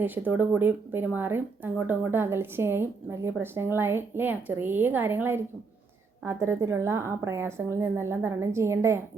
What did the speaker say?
ദേഷ്യത്തോടു കൂടി പെരുമാറി അങ്ങോട്ടും ഇങ്ങോട്ടും അകൽച്ചയായി വലിയ പ്രശ്നങ്ങളായി അല്ലേ? ചെറിയ കാര്യങ്ങളായിരിക്കും. അത്തരത്തിലുള്ള ആ പ്രയാസങ്ങളിൽ നിന്നെല്ലാം തരണം ചെയ്യണ്ടേ?